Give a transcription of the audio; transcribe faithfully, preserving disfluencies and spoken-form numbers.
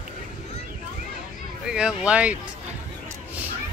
We got light.